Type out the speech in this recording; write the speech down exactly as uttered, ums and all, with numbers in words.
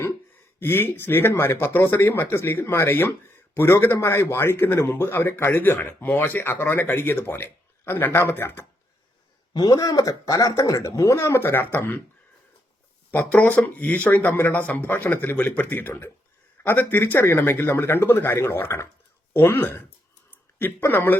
ഈ സ്ലീഹന്മാരെ, പത്രോസിനെയും മറ്റു സ്ലീഹന്മാരെയും പുരോഹിതന്മാരായി വാഴിക്കുന്നതിന് മുമ്പ് അവരെ കഴുകുകയാണ്, മോശ അഹറോനെ കഴുകിയതുപോലെ. അത് രണ്ടാമത്തെ അർത്ഥം. മൂന്നാമത്തെ, പല അർത്ഥങ്ങളുണ്ട്. മൂന്നാമത്തെ ഒരർത്ഥം പത്രോസും ഈശോയും തമ്മിലുള്ള സംഭാഷണത്തിൽ വെളിപ്പെടുത്തിയിട്ടുണ്ട്. അത് തിരിച്ചറിയണമെങ്കിൽ നമ്മൾ രണ്ടു മൂന്ന് കാര്യങ്ങൾ ഓർക്കണം. ഒന്ന്, ഇപ്പൊ നമ്മൾ